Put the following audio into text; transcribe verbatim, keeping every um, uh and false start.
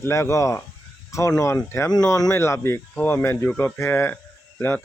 แล้วก็เข้านอนแถมนอนไม่หลับอีก เพราะว่าแมนยูก็แพ้แล้ว